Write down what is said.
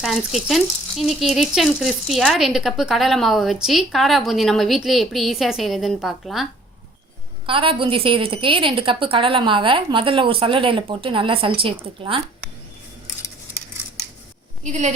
Fans kitchen. இன்றைக்கி rich and கிறிஸ்பியாக 2 cup கடலை மாவை வச்சு காரா பூந்தி நம்ம வீட்டிலேயே எப்படி ஈஸியாக செய்கிறதுன்னு பார்க்கலாம். காரா பூந்தி செய்கிறதுக்கு 2 கப்பு கடலை மாவை முதல்ல ஒரு சல்லடையில் போட்டு நல்லா சலிச்சு எடுத்துக்கலாம். இதில்